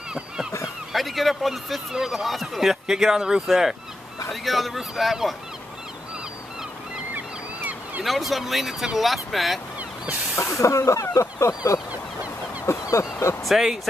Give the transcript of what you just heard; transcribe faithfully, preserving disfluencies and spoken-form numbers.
How do you get up on the fifth floor of the hospital? Yeah, get on the roof there. How do you get on the roof of that one? You notice I'm leaning to the left, Matt. Say, say.